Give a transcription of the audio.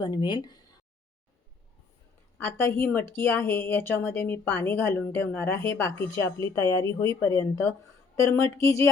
बनवेल. आता ही मटकी आहे, याच्यामध्ये मी पाणी घालून ठेवणार आहे बाकीची आपली तयारी होईपर्यंत. तर मटकी जी